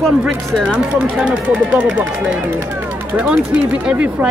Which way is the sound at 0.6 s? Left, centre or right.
Centre.